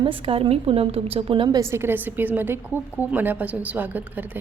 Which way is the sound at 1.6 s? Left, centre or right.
Right.